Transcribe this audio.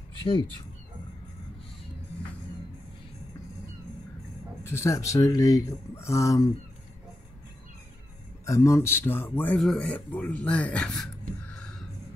It's huge. Just absolutely a monster. Whatever it.